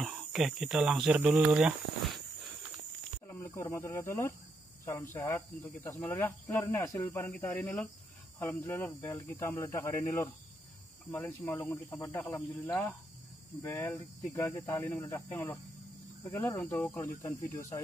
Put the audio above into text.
Oke, kita langsir dulu lur ya. Assalamualaikum warahmatullahi wabarakatuh lur. Salam sehat untuk kita semua lur ya. Lur, ini hasil panen kita hari ini lur. Alhamdulillah lur, bel kita meledak hari ini lur. Kemarin Simalungun kita meledak, alhamdulillah. Bel 3 kita hari ini meledak tengok lur. Oke lur, untuk kelanjutan video saya.